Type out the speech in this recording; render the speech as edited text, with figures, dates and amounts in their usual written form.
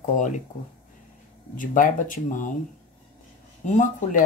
Alcoólico de barbatimão, uma colher.